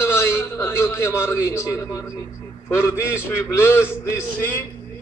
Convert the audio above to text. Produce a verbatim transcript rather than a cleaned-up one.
അന്ത്യോഖ്യ മാറുകയും ചെയ്തു. For this we bless this see.